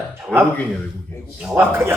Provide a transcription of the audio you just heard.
외국인이에요, 외국인. 정확하게.